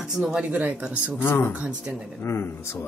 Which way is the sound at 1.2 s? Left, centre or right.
Left.